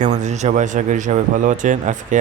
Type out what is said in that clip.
কেমন আছেন সবাই? আশা করি সবাই ভালো আছেন। আজকে।